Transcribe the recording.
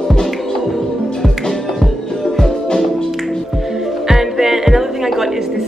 And then another thing I got is this